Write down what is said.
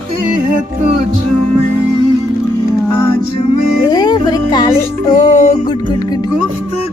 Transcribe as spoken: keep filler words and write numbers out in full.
है तुझ में आज। ए, पुरै काले। ओ, good good good.